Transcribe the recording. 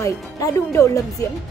Đã đụng độ Lâm Diễm.